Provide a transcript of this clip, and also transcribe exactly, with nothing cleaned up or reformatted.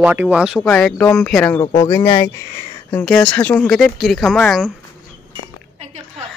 Watui wasuka ekdom pherang rok koginai hingke sasung hingke tei kirikhama ang.